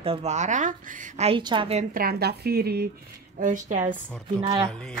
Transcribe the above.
Vara. Aici avem trandafirii ăștia din aia.